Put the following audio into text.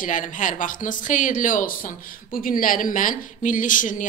Hər vaxtınız xeyirli olsun. Bu günləri mən milli şirniyyat.